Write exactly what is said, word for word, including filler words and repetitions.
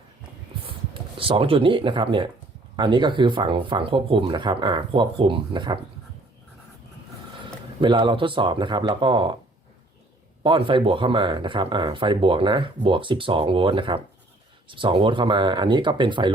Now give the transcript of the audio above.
สองจุดนี้นะครับเนี่ยอันนี้ก็คือฝั่งฝั่งควบคุมนะครับอ่าควบคุมนะครับ เวลาเราทดสอบนะครับเราก็ ป้อนไฟบวกเข้ามานะครับอ่าไฟบวกนะบวก สิบสอง โวลต์นะครับ สิบสอง โวลต์เข้ามา อันนี้ก็เป็นไฟ